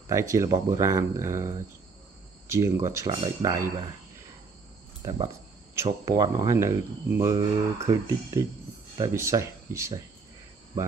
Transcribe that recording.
តែជារបស់បុរាណជាងគាត់ឆ្លាក់ដោយដៃបាទតែបាត់ឈប់ពណ៌អស់ហើយនៅមើលឃើញតិចតិចតែពិសេសពិសេស។